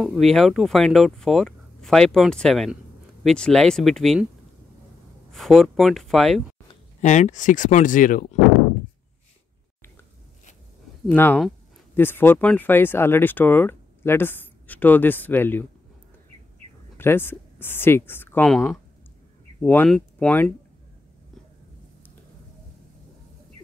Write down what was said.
We have to find out for 5.7, which lies between 4.5 and 6.0. Now this 4.5 is already stored. Let us store this value. Press 6 comma 1.